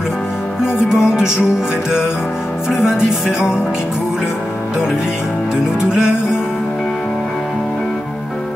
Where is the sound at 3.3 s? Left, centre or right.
Left.